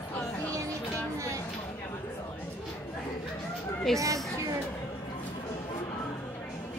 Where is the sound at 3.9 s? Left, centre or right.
Centre.